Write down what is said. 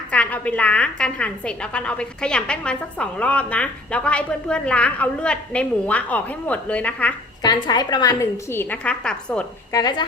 การเอาไปล้าง การหั่นเสร็จแล้วการเอาไปขยำแป้งมันสัก2รอบนะ แล้วก็ให้เพื่อนๆล้างเอาเลือดในหมูออกให้หมดเลยนะคะ การใช้ประมาณ1ขีดนะคะ ตับสด การก็จะ